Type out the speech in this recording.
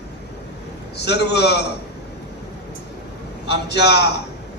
सर्व आमच्या.